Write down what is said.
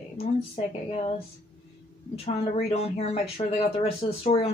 One second, guys. I'm trying to read on here and make sure they got the rest of the story on.